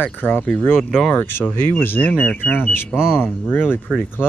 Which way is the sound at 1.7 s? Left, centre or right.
Left.